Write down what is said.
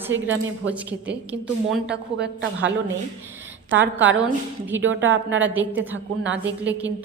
পাশের গ্রামে ভোজ খেতে, কিন্তু মনটা খুব একটা ভালো নেই। তার কারণ ভিডিওটা আপনারা দেখতে থাকুন, না দেখলে কিন্তু।